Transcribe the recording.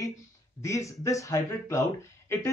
This hybrid cloud, it